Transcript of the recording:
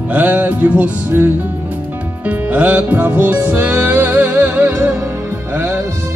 É de você, é pra você.